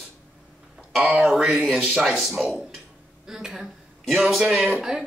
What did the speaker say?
Already in shice mode. Okay. You know what I'm saying?